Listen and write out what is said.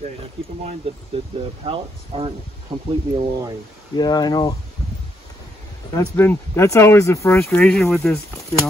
Okay, now keep in mind that the pallets aren't completely aligned. Yeah, I know. That's always the frustration with this, you know.